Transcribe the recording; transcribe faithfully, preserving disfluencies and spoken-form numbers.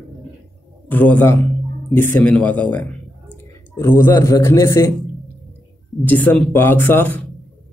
रोज़ा जिससे हमें नवाजा हुआ है, रोज़ा रखने से जिस्म पाक साफ़।